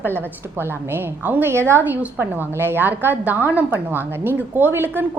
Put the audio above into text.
வச்சுட்டு போகலாமே. அவங்க ஏதாவது யூஸ் பண்ணுவாங்களே, யாருக்காவது தானம் பண்ணுவாங்க. நீங்கள் கோவிலுக்குன்னு.